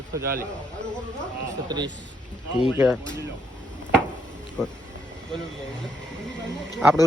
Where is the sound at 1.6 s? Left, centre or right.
Centre.